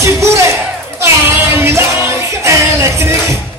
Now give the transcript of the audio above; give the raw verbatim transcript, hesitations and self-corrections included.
W górę! I like electric.